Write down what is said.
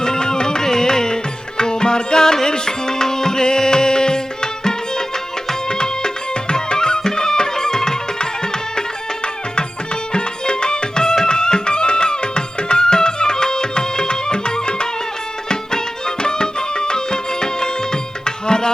সুরে, তোমার গানের সুরে। হারা।